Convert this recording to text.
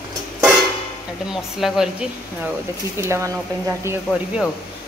ଏଠି ମସଲା କରିଛି, ଆଉ ଦେଖିକି ପିଲାମାନଙ୍କ ପାଇଁ ଯାହା ଟିକେ କରିବି ଆଉ।